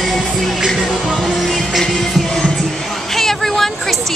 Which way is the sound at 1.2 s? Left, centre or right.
Centre.